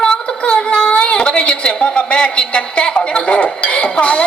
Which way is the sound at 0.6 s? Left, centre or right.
Left.